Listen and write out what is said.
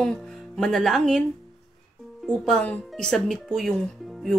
Manalangin upang isubmit po yung